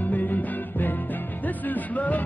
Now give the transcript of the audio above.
Me, this is love.